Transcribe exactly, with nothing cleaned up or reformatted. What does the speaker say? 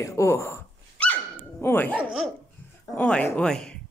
Ох. Ой. Ой, ой.